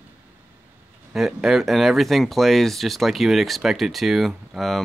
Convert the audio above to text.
And everything plays just like you would expect it to.